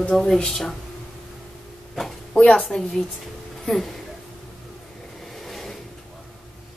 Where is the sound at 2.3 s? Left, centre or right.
Left.